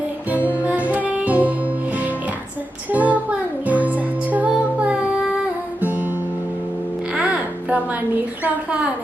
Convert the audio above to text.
กันไหม อยากจะทุกวัน อยากจะทุกวัน ประมาณนี้คร่าวๆ.